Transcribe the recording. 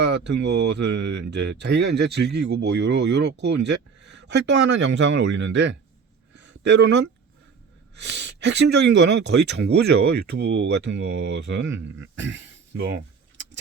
같은 것을 이제 자기가 이제 즐기고 뭐 요렇고 이제 활동하는 영상을 올리는데, 때로는 핵심적인 거는 거의 정보죠. 유튜브 같은 것은 뭐.